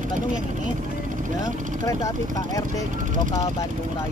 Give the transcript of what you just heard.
Bandung yang ini dengan kereta api KRD lokal Bandung Raya.